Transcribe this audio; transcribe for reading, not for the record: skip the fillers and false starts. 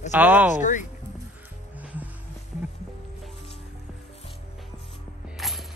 It's right up the street.